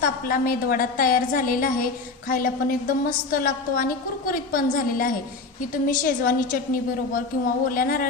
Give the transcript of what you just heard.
आपला मेदवडा तयार झालेला आहे. खायला पण एकदम मस्त लागतो आणि कुरकुरीत पण झालेला आहे. ही तुम्ही शेजवानी चटणीबरोबर किंवा ओल्या नारळ.